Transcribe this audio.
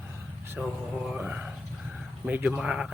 So medyo makaka